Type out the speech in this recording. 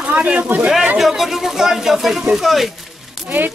এই।